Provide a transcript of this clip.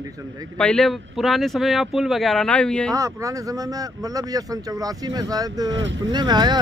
पहले पुराने समय यहाँ पुल वगैरह ना हुई है? हाँ, पुराने समय में मतलब ये सन 84 में शायद सुनने में आया।